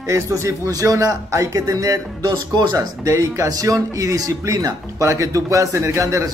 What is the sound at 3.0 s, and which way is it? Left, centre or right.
A man's voice, right.